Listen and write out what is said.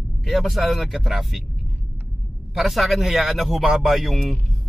Kaya mas lalo nagka-traffic. Para sa akin, hayaan na humaba yung